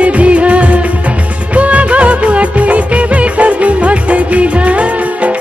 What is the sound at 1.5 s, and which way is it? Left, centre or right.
Music of bollywood, right.